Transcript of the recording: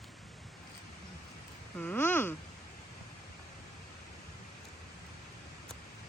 อืม